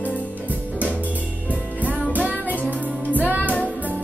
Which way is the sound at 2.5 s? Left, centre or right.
Left.